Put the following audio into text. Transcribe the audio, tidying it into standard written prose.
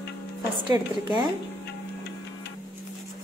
First எடுத்திருக்கேன்.